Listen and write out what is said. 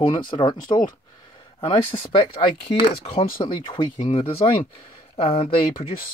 Components that aren't installed. And I suspect IKEA is constantly tweaking the design, and they produce